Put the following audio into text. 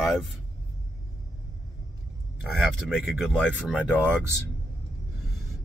I have to make a good life for my dogs.